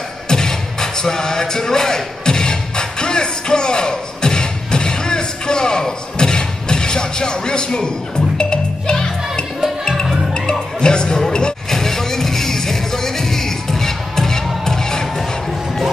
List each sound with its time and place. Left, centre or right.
0.3 s music: centre